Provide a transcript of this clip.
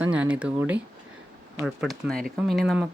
ഞാൻ ഇതുകൂടി ഉൾപ്പെടുത്തുന്നതായിരിക്കും. ഇനി നമുക്ക്